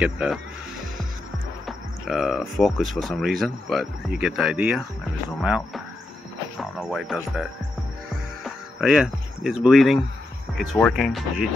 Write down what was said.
Get the focus for some reason, but you get the idea. Let me zoom out. I don't know why it does that. But yeah, it's bleeding. It's working.